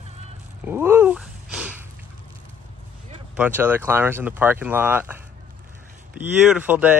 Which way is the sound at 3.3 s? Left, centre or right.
Centre.